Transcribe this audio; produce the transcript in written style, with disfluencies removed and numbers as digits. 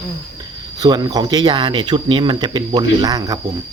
ส่วนของเจ๊ยาเนี่ยชุดนี้มันจะเป็นบนหรือล่างครับผม